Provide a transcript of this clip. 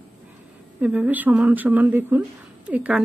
এভাবে সমান সমান দেখুন এই কান।